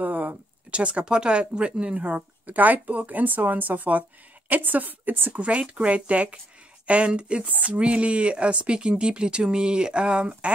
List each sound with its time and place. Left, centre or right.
0.0 s a sound: right
0.7 s a woman's voice: right
5.4 s speech: right